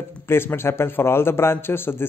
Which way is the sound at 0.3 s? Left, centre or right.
Left.